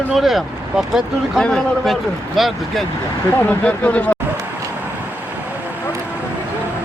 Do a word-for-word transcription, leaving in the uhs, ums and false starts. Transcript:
Oraya. Bak petrolün kameraları vardır. Vardır, gel gidelim. Petrolcü arkadaş.